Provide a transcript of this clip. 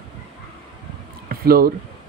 Floor.